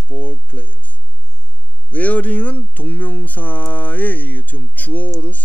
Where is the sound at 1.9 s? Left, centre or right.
Left.